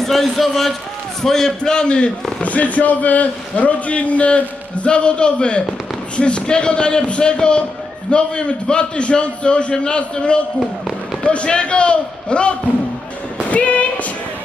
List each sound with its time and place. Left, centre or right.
0.0 s a man's voice: centre; by 2.1 s left
2.4 s a man's voice: left